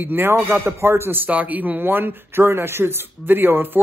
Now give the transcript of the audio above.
We now got the parts in stock, even one drone that shoots video in